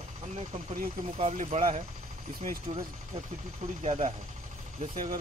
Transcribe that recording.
अन्य कंपनियों के मुकाबले बड़ा है। इसमें स्टोरेज कैपेसिटी थोड़ी ज़्यादा है। जैसे अगर